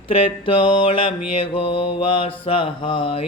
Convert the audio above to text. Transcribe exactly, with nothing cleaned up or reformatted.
എത്രത്തോളം യഹോവ സഹായം.